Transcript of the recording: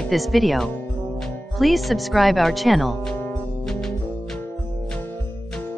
This video. Please subscribe our channel.